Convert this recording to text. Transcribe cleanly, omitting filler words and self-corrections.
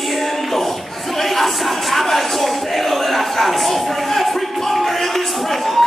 A sacar al copero de la cárcel. Over every butler in this prison.